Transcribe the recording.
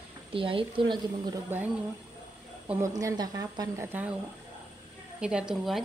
Dia itu lagi menggodok banyu. Umumnya entah kapan, nggak tahu. Kita tunggu aja.